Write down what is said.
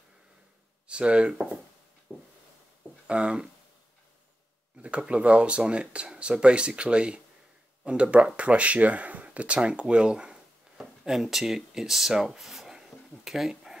So with a couple of valves on it. So basically, under back pressure, the tank will empty itself. Okay.